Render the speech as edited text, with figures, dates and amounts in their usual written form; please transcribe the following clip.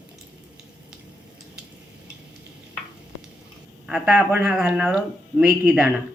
आता आपण हा घालणार आहोत मेथी दाणा.